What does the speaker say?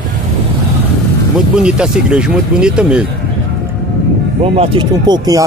Muito bonita essa igreja, muito bonita mesmo. Vamos assistir um pouquinho.